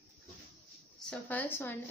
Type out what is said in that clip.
So first one